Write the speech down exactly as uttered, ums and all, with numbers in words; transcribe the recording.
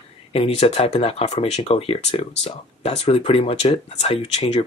And you need to type in that confirmation code here too. So that's really pretty much it. That's how you change your